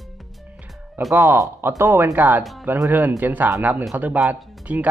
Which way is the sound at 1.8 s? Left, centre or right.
Right.